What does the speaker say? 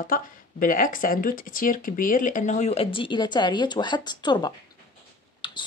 بالعكس عنده تأثير كبير لأنه يؤدي إلى تعرية واحد التربة.